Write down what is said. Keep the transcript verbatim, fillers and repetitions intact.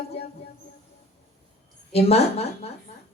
એમાં.